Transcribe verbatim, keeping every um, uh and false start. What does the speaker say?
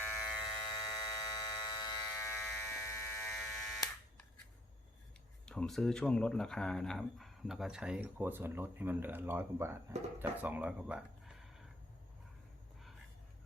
ผมซื้อช่วงลดราคานะครับ แล้วก็ใช้โค้ดส่วนลดให้มันเหลือร้อยกว่าบาทนะจากสองร้อยกว่าบาท